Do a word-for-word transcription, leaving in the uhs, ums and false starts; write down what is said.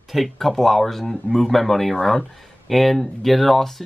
Take a couple hours and move my money around and get it all situated.